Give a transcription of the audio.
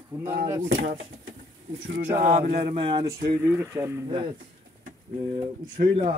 Abi Bunların hepsi uçar. Uçurucu Uçar abi. abilerime yani söylüyoruz kendimde. Evet. Söyle.